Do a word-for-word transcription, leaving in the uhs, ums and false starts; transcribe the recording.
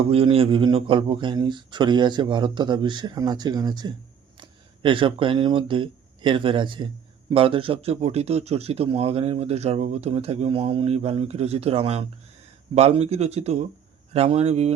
পুজো নিয়ে বিভিন্ন কল্পকাহিনী ছড়িয়ে আছে ভারত তথা বিশ্বের আনাচে কানাচে। এইসব কাহিনীর মধ্যে হেরফের আছে। ভারতের সবচেয়ে পঠিত ও চর্চিত মহাকাহিনীর মধ্যে সর্বপ্রথমে থাকবে মহামুনি বাল্মীকি রচিত রামায়ণ। বাল্মীকি রচিত রামায়ণে বিভিন্ন।